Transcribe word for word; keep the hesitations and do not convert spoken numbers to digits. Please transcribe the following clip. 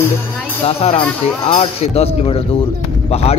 सासाराम से आठ से दस किलोमीटर दूर पहाड़ी।